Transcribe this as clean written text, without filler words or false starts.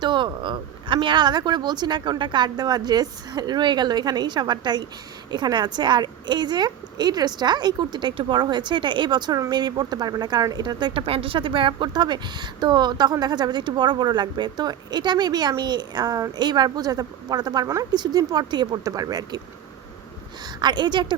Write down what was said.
তো আমি আর আলাদা করে বলছি না কোনটা কার দেওয়া ড্রেস, রয়ে গেল এখানেই, সবারটাই এখানে আছে। আর এই যে এই ড্রেসটা, এই কুর্তিটা একটু বড় হয়েছে, এটা এই বছর মেবি পরতে পারবে না, কারণ এটা তো একটা প্যান্টের সাথে পেয়ার আপ করতে হবে, তো তখন দেখা যাবে যে একটু বড় বড় লাগবে। তো এটা মেবি আমি এইবার পূজাতে পরাতে পারবো না, কিছুদিন পর থেকে পরতে পারবে আর কি। আর এই যে একটা